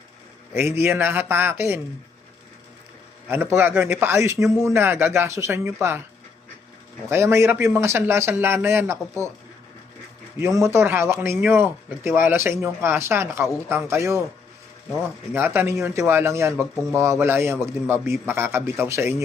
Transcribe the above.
Eh, hindi yan nahatakin. Ano po gagawin? Ipaayos nyo muna, gagastusan nyo pa. O, kaya mahirap yung mga sanla-sanla na yan. Ako po. Yung motor, hawak ninyo. Nagtiwala sa inyong kasa, nakautang kayo. No? Ingatan ninyo yung tiwalang yan. Wag pong mawawala yan. Wag din makakabitaw sa inyo.